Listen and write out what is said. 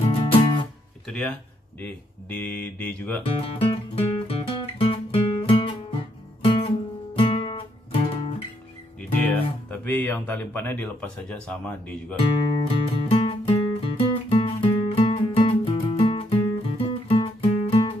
Itu dia di D juga. Di D ya, tapi yang tali empatnya dilepas saja sama D juga.